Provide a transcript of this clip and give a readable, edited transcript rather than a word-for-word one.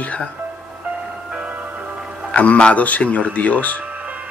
Hija. Amado Señor Dios.